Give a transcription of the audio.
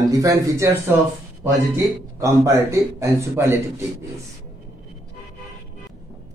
Different features of positive, comparative and superlative degrees.